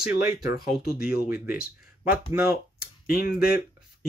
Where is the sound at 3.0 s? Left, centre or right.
Left.